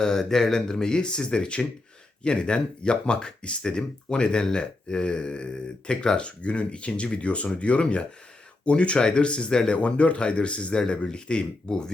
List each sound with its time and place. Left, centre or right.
0.0 s speech: centre
9.7 s speech: left